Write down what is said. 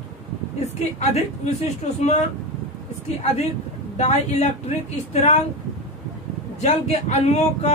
इसकी अधिक विशिष्ट ऊष्मा, इसकी अधिक डाइइलेक्ट्रिक स्थिरांक, जल के अणुओं का।